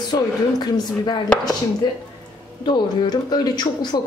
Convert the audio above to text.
Soyduğum kırmızı biberleri şimdi doğruyorum. Öyle çok ufak.